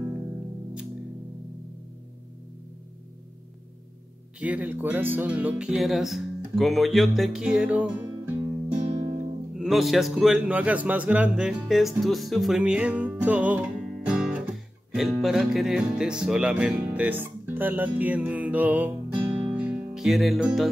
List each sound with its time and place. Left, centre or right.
4.4 s speech: centre
9.6 s speech: centre